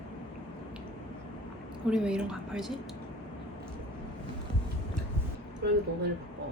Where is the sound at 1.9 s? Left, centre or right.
Centre.